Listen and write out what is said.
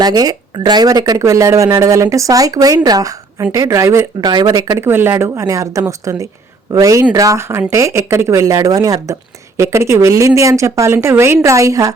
అలాగే డ్రైవర్ ఎక్కడికి వెళ్ళాడు అని అడగాలంటే సాయిక్ వెయిన్ రాహ్ అంటే డ్రైవర్ ఎక్కడికి వెళ్ళాడు అనే అర్థం వస్తుంది. వెయిన్ రాహ్ అంటే ఎక్కడికి వెళ్ళాడు అని అర్థం. ఎక్కడికి వెళ్ళింది అని చెప్పాలంటే వెయిన్ రాయిహా.